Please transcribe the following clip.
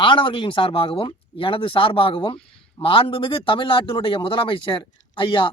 மாணவர்களின் சார்பாகவும் எனது சார்பாகவும் மாண்புமிகு தமிழ்நாட்டினுடைய முதலமைச்சர் ஐயா.